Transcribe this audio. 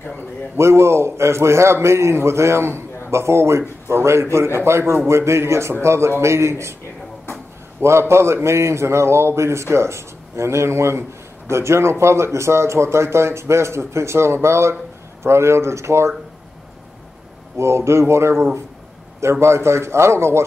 We will, as we have meetings with them before we are ready to put it in the paper, we need to get some public meetings. We'll have public meetings and that'll all be discussed. And then when the general public decides what they think's best to put on the ballot, Friday Eldridge Clark will do whatever everybody thinks. I don't know what.